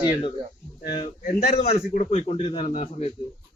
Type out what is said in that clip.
ചെയ്യേണ്ടത്. എന്തായിരുന്നു മനസ്സിൽ കൂടെ പോയിക്കൊണ്ടിരുന്നത് ആ സമയത്ത്?